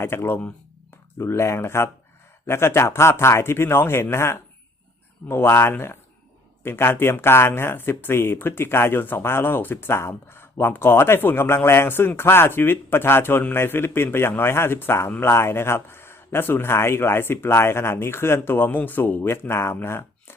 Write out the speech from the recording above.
จากลม รุนแรงนะครับ และก็จากภาพถ่ายที่พี่น้องเห็นนะฮะ เมื่อวาน เป็นการเตรียมการนะฮะ 14 พฤศจิกายน 2563 หว่ำก่อไต้ฝุ่นกำลังแรงซึ่งฆ่าชีวิตประชาชนในฟิลิปปินส์ไปอย่างน้อย 53 รายนะครับ และสูญหายอีกหลายสิบรายขณะนี้เคลื่อนตัวมุ่งสู่เวียดนามนะฮะ